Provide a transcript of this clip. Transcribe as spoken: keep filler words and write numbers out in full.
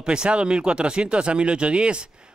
Pesado mil cuatrocientos a mil ochocientos diez.